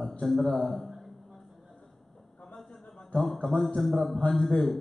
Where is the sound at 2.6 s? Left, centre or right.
Centre.